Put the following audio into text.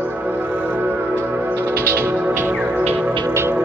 (no speech)